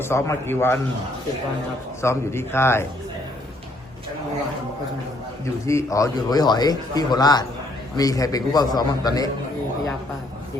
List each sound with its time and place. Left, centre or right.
0.0 s a man's voice: centre
2.0 s a man's voice: centre
5.6 s a man's voice: centre